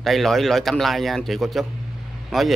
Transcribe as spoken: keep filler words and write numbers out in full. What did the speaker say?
Đây loại loại cẩm lai nha anh chị cô chú. Nói về.